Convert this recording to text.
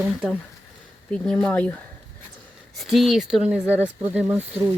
Вон там піднімаю. З тієї сторони зараз продемонструю.